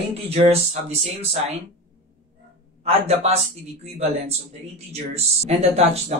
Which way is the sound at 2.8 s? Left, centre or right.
Right.